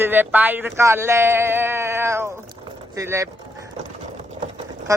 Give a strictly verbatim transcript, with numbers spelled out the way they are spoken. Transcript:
สิได้ไปก่อนแล้ว สิได้